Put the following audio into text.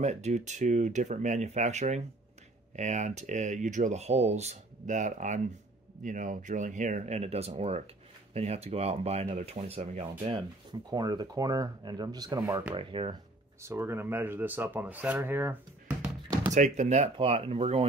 Due to different manufacturing, and you drill the holes that I'm, drilling here, and it doesn't work. Then you have to go out and buy another 27-gallon bin from corner to the corner, and I'm just going to mark right here. So we're going to measure this up on the center here. Take the NetPot and we're going